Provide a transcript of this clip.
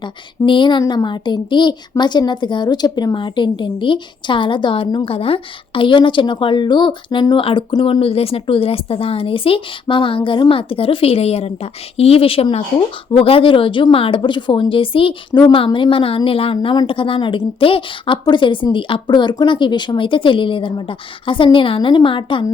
నేనన్న మాట ఏంటి, మా చిన్నత్తగారు చెప్పిన మాట ఏంటండి, చాలా దారుణం కదా. అయ్యో నా చిన్న కోడలు నన్ను అడుక్కుని వాడిని వదిలేసినట్టు వదిలేస్తుందా అనేసి మా మామగారు మా అత్తగారు ఫీల్ అయ్యారంట. ఈ విషయం నాకు ఉగాది రోజు మా ఆడపడుచు ఫోన్ చేసి నువ్వు మా అమ్మని మా నాన్న ఇలా అన్నావంట కదా అని అడిగితే అప్పుడు తెలిసింది. అప్పుడు వరకు నాకు ఈ విషయం అయితే తెలియలేదనమాట. అసలు నేను అన్నని మాట.